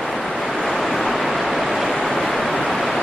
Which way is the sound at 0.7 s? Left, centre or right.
Centre.